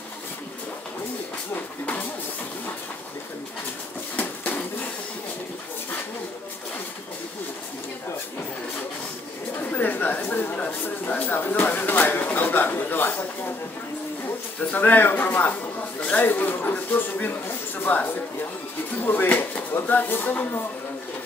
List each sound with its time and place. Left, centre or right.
4.2 s a sound: left
9.7 s speech: left
14.8 s speech: left